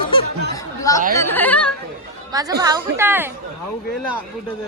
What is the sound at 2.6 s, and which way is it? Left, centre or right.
Speech, centre.